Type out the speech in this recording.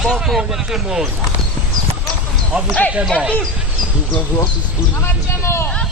Boku, nie przyjmuj. Obudź się, Przemo. Długowłosy skurwysyn.